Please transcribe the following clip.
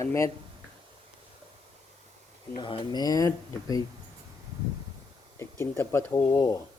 ารเม็ด กินอาหารเม็ดอย่าไป จะกินแต่ปลาทู